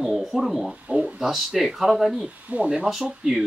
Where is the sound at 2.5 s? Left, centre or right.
Right.